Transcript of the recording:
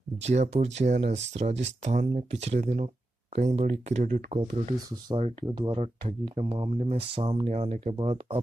Jaipur JNS Rajasthan में पिछले दिनों कई बड़ी क्रेडिट कोऑपरेटिव सोसाइटियों द्वारा ठगी के मामले में सामने आने के बाद अब।